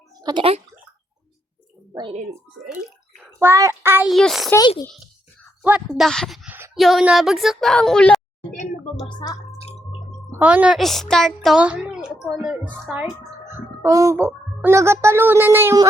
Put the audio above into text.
Ate, eh? What did you say? What are you say? What the? Yo, nabagsak na ang ulan. Hindi yan mababasa. Honor start to. Ano yung honor start? Nagatalunan na yung